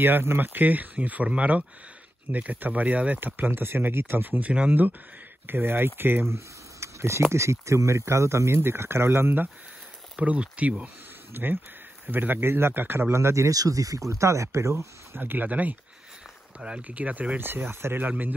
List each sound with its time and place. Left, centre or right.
0.0 s speech: right
4.5 s speech: right
5.5 s speech: right
6.2 s speech: right
10.2 s speech: right
11.3 s speech: right
13.9 s speech: right
15.1 s speech: right
16.5 s speech: centre
16.8 s speech: right
17.4 s speech: right
18.0 s speech: right